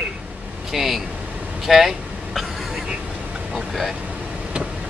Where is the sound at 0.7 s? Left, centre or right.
Centre.